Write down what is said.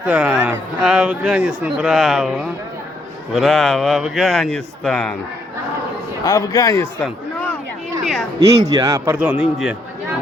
Афганистан, браво. Браво, Афганистан. Афганистан. No, India. Индия, а, пардон, Индия.